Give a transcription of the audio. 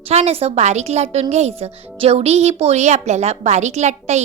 छान असं बारीक लाटून घ्यायचं. जेवढी ही पोळी आपल्याला बारीक लाटता येईल.